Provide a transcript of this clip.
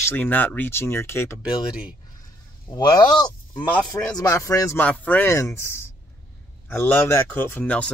Actually not reaching your capability. Well, my friends, my friends, my friends, I love that quote from Nelson.